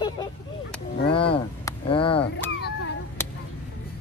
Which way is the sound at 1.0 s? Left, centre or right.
Centre.